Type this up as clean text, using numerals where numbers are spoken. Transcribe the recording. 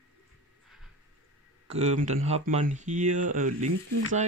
Dann hat man hier linken Seite.